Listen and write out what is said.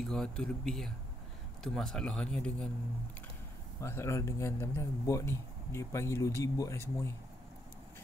300 lebih lah. Tu masalahnya dengan apa ni, board ni. Dia panggil logic board ni semua ni.